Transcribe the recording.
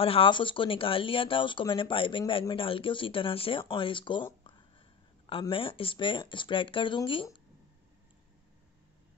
और हाफ़ उसको निकाल लिया था, उसको मैंने पाइपिंग बैग में डाल के उसी तरह से, और इसको अब मैं इस पर स्प्रेड कर दूँगी।